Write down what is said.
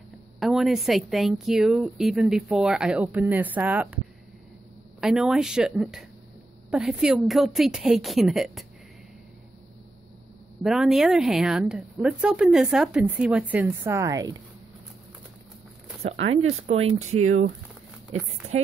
I want to say thank you even before I open this up. I know I shouldn't, but I feel guilty taking it. But on the other hand, let's open this up and see what's inside. So I'm just going to, it's taped.